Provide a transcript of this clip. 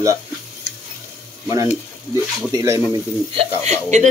La. Manan, di, buti ila imo mintin kao-kao. Ito.